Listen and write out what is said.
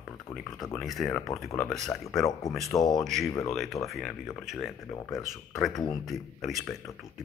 con i protagonisti, nei rapporti con l'avversario. Però come sto oggi, ve l'ho detto alla fine del video precedente, abbiamo perso 3 punti rispetto a tutti.